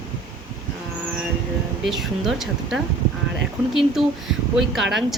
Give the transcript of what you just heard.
আর বেশ সুন্দর ছাতুটা। আর এখন কিন্তু ওই কারাং।